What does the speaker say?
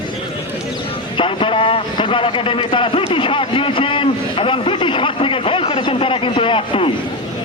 চাইপাড়া football academy তারা দুইটি shot নিয়েছেন এবং দুটি শট থেকে গোল করেছেন তারা কিন্তু একটি।